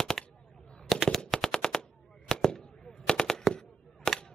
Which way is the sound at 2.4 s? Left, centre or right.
Left.